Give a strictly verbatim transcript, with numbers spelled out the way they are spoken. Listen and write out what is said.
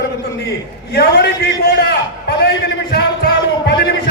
జరుగుతుంది. ఎవరికి కూడా పదహైదు నిమిషాలు చాలు, పది నిమిషాలు.